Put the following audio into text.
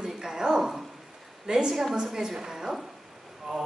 일까요? 렌 씨가 한번 소개해 줄까요?